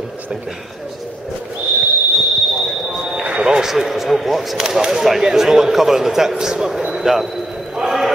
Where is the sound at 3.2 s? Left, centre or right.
Right.